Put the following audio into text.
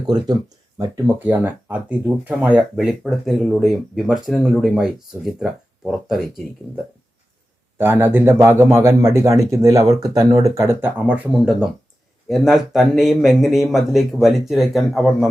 കുറിച്ചും മറ്റുമൊക്കെയാണ് അതിരൂക്ഷമായ വെളിപ്പെടുത്തലുകളിലൂടെയും വിമർശനങ്ങളിലൂടെയുമായി സുചിത്ര പുറത്തറിയിച്ചിരിക്കുന്നത്. താൻ അതിന്റെ ഭാഗമാകാൻ മടി കാണിക്കുന്നതിൽ അവർക്ക് തന്നോട് കടുത്ത അമർഷമുണ്ടെന്നും എന്നാൽ തന്നെയും എങ്ങനെയും അതിലേക്ക് വലിച്ചിഴയ്ക്കാൻ അവർ.